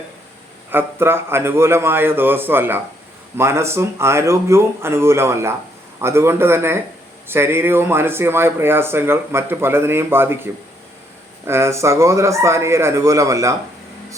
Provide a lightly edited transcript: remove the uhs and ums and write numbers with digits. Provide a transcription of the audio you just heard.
അത്ര അനുകൂലമായ ദിവസമല്ല. മനസ്സും ആരോഗ്യവും അനുകൂലമല്ല. അതുകൊണ്ട് തന്നെ ശാരീരികവും മാനസികമായ പ്രയാസങ്ങൾ മറ്റു പലതിനെയും ബാധിക്കും. സഹോദര സ്ഥാനീയർ അനുകൂലമല്ല.